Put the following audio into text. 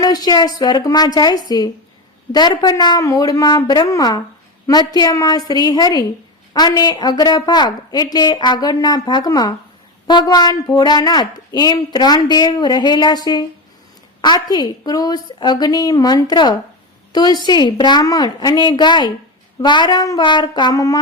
મનુષ્ય સ્વર્ગમાં જાય છે. દર્ભના મૂળમાં બ્રહ્મા, મધ્યમાં શ્રીહરિ અને અગ્રભાગ એટલે આગળના ભાગમાં ભગવાન ભોળાનાથ એમ ત્રણ દેવ રહેલા છે. આથી કૃષ, અગ્નિ, મંત્ર, તુલસી, બ્રાહ્મણ અને ગાય વારંવાર કામમાં.